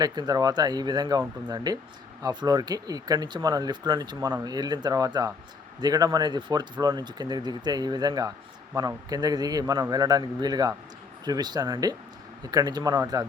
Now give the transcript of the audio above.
ఎక్కిన తర్వాత ఈ విధంగా ఉంటుందండి ఆ ఫ్లోర్కి. ఇక్కడ నుంచి మనం లిఫ్ట్లో నుంచి మనం వెళ్ళిన తర్వాత దిగడం అనేది ఫోర్త్ ఫ్లోర్ నుంచి కిందకి దిగితే ఈ విధంగా మనం కిందకి దిగి మనం వెళ్ళడానికి వీలుగా చూపిస్తానండి. ఇక్కడ నుంచి మనం అట్లా.